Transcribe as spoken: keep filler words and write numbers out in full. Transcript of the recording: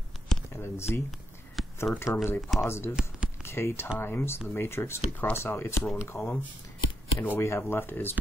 and then z. Third term is a positive k times the matrix. We cross out its row and column, and what we have left is